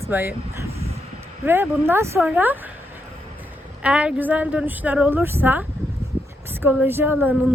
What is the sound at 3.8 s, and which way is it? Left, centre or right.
A woman's voice, centre.